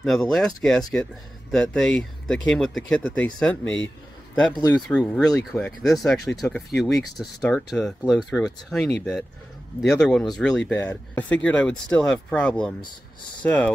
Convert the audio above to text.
Now the last gasket that came with the kit that they sent me, that blew through really quick. This actually took a few weeks to start to blow through a tiny bit. The other one was really bad. I figured I would still have problems, so